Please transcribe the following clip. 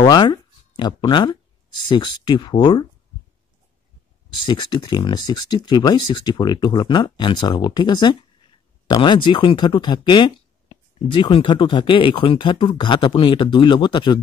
Power আপোনাৰ 64 63, মানে 63 বাই 64, এইটো হ'ল আপোনাৰ এনচাৰ হ'ব, ঠিক আছে। তাৰমানে যি সংখ্যাটো থাকে এই সংখ্যাটোৰ ঘাত আপুনি এটা 2 ল'ব, তাৰপিছত।